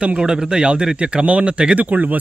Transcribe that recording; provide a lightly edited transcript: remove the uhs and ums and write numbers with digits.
ಗೌಡ ವಿರುದ್ಧ ಯಾವುದೇ ರೀತಿಯ ಕ್ರಮವನ್ನು ತೆಗೆದುಕೊಳ್ಳುವ.